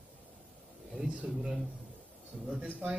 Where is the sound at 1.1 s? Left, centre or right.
Right.